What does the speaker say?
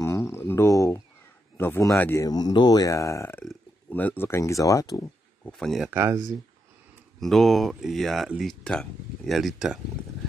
Ndoo tunavunaje? Ndoo ya unaweza kaingiza watu kwa kufanyia kazi. Ndoo ya lita.